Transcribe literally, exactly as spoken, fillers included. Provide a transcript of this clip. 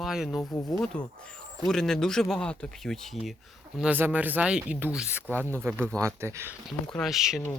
Нову воду, кури не дуже багато п'ють її. Вона замерзає і дуже складно вибивати. Тому краще, ну,